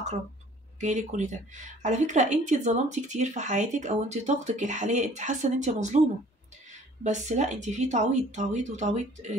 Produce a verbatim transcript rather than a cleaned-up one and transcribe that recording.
عقرب جايلك كل ده. على فكرة انت اتظلمتي كتير في حياتك، أو انت طاقتك الحالية انت حاسة ان انت مظلومة، بس لا، انت في تعويض، تعويض وتعويض.